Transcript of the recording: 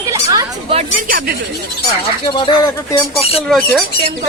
আজ বার্ডসের কি আপডেট রয়েছে? হ্যাঁ, আজকে বার্ডের একটা টেম ককটেল রয়েছে। টেম। ঠিক।